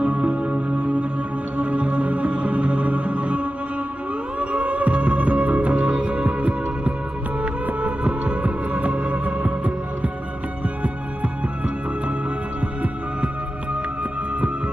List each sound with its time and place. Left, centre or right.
0.0 s music: right